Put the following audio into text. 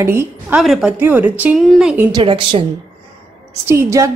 அவரை பற்றி ஒரு சின்ன இன்ட்ரடக்ஷன். ஸ்ரீ.